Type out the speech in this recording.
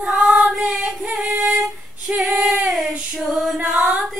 মেঘের শেষ শোনাতে।